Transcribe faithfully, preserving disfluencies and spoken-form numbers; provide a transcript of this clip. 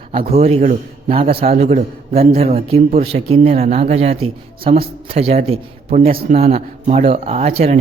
ಅಘೋರಿಗಳು, ನಾಗಸಾಧುಗಳು, ಗಂಧರ್ವ, ಕಿಂಪುರುಷ, ಕಿನ್ನರ, ನಾಗಜಾತಿ, ಸಮಸ್ತ ಜಾತಿ ಪುಣ್ಯಸ್ನಾನ ಮಾಡೋ ಆಚರಣೆ.